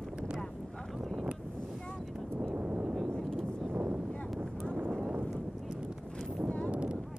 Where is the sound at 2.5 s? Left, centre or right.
Right.